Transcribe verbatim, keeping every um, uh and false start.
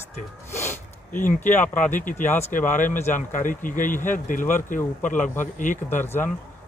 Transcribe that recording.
थे। इनके आपराधिक इतिहास के बारे में जानकारी की गई है। दिलवर के ऊपर लगभग एक दर्जन।